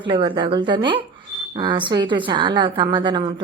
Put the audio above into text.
Flavour తగులుతూనే sweet చాలా కమ్మదనం ఉంటుంది.